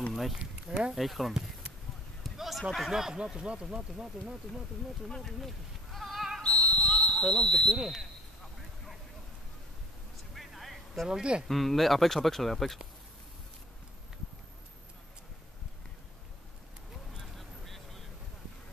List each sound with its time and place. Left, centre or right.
0.1 s speech: centre
2.2 s a sound: centre
2.7 s speech: centre
5.0 s sheep: centre
6.8 s fire alarm: centre
7.7 s speech: centre
10.3 s a sound: centre
11.1 s speech: centre
11.4 s speech: centre
17.2 s vehicle: centre